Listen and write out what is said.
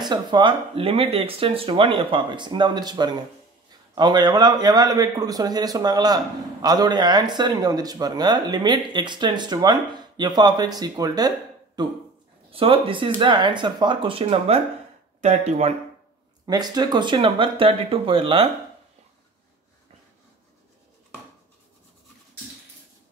Answer for limit x tends to 1 f of x. இந்த வந்துருச்சு பாருங்க. அவங்க எவ்வளோ எவாலுவேட் கொடுக்க சொன்ன சரியா சொன்னாங்களா, அதோடைய ஆன்சர் இங்கே வந்துருச்சு பாருங்க. Limit x tends to 1 f of x equal to 2. So this is the answer for question number 31. Next question number 32 போயிடலாம்.